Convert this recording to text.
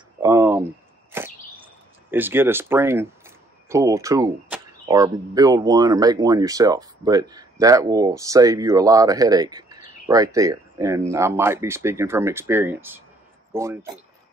Is get a spring pull tool, or build one or make one yourself. But that will save you a lot of headache right there. And I might be speaking from experience going into it.